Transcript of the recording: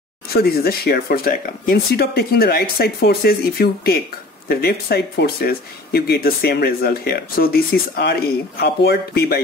So this is the shear force diagram. Instead of taking the right side forces, if you take the left side forces, you get the same result here. So this is RA upward P by